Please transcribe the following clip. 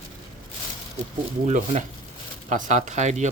Upuk buloh neh. ภาษาไทย dio.